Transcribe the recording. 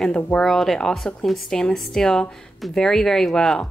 In the world. It also cleans stainless steel very, very well.